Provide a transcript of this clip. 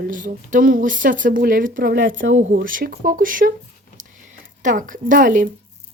Тому ось ця цибуля відправляється у горщик поки що. Так, далі.